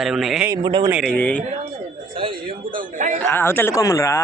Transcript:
ఉన్నాయి. ఏ బుడ్డగా ఉన్నాయి రా ఇవి. అవతల కొమ్మలు రా.